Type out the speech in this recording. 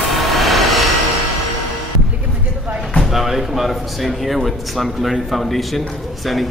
Assalamu alaikum, Arif Hussain here with Islamic Learning Foundation, standing.